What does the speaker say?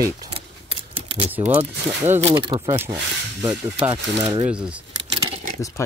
And you say, well, that doesn't look professional. But the fact of the matter is this pipe.